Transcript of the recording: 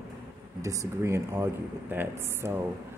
disagree and argue with that. So